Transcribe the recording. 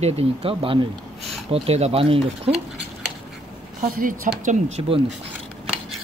되니까 마늘, 버터에다 마늘 넣고 파슬리 찹 좀 집어넣고.